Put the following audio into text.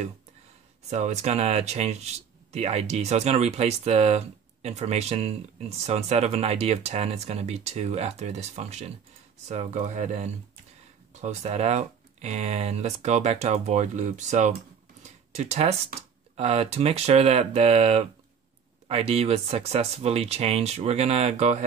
So it's gonna change the ID. So it's gonna replace the information. So instead of an ID of 10, it's gonna be 2 after this function. So go ahead and close that out. And let's go back to our void loop. So to test, to make sure that the ID was successfully changed, we're gonna go ahead.